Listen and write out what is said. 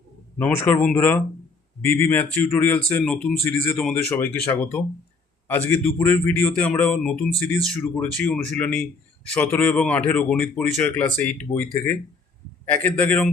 নমস্কার বন্ধুরা, বিবি ম্যাথ টিউটোরিয়ালসের নতুন সিরিজে তোমাদের সবাইকে স্বাগত। আজকে দুপুরের ভিডিওতে আমরা নতুন সিরিজ শুরু করেছি অনুশীলনী 17 এবং 18 গণিত পরিচয় ক্লাস 8 বই থেকে। একের দাগের অঙ্ক।